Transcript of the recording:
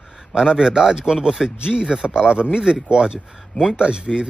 Mas na verdade, quando você diz essa palavra misericórdia, muitas vezes